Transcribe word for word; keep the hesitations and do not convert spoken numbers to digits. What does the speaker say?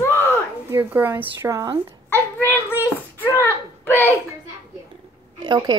You're growing strong? I'm really strong, big. Okay.